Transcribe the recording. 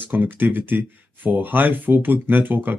connectivity for high throughput network.